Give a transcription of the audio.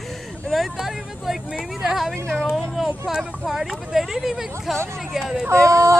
And I thought it was like maybe they're having their own little private party, but they didn't even come together. They were